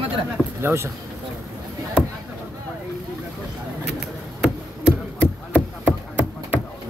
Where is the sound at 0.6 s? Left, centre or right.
Right.